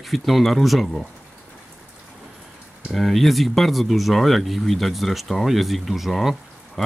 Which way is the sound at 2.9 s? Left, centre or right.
Centre.